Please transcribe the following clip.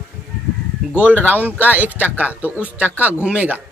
गोल round का एक चक्का, तो उस चक्का घूमेगा।